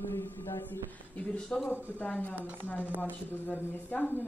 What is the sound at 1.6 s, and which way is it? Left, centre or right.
Speech, left.